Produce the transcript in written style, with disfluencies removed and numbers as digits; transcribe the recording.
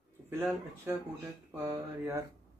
तो फिलहाल अच्छा प्रोडक्ट, पर यार।